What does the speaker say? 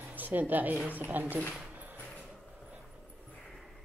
So that is abandoned.